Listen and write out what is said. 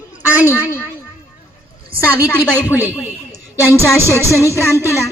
आणि सावित्रीबाई फुले यांच्या शैक्षणिक क्रांतीला.